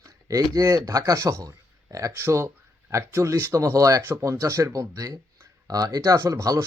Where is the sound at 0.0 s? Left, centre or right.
Right.